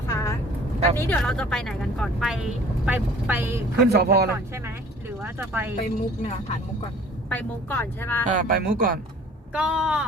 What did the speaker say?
ค่ะอันนี้เดี๋ยวเราจะไปไหนกันก่อนไป ขึ้นสภเลย ก่อนใช่ไหมหรือว่าจะไป ไปมุกเนี่ยผ่านมุกก่อน ไปมุกก่อนใช่ปะ ไปมุกก่อน ก็